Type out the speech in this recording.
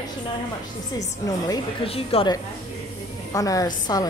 You know how much this is normally because you got it on a silent.